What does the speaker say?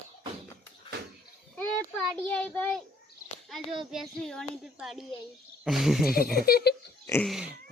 એ પાડી આવી ભાઈ. આ જો ભેંસ યોણી પાડી આવી.